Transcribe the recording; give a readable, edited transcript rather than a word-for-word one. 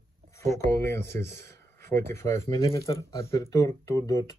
Focal length is 45 mm, aperture 2.